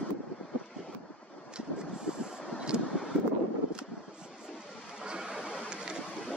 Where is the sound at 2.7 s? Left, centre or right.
Right.